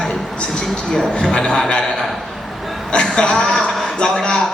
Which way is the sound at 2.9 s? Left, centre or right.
Centre.